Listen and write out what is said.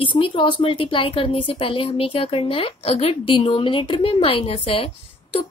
इसमें cross multiply करने से पहले हमें क्या करना है, अगर डिनोमिनेटर में माइनस है तो।